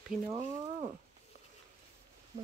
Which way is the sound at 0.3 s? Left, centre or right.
Centre.